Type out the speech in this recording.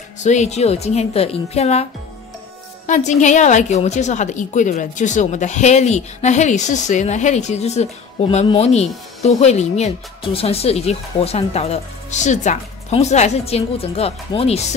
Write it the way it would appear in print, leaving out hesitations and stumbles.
所以就有今天的影片啦。那今天要来给我们介绍他的衣柜的人，就是我们的 Haley。那 Haley 是谁呢？Haley 其实就是我们模拟都会里面主城市以及火山岛的市长，同时还是兼顾整个模拟市。